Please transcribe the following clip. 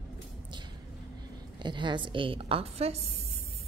It has a office.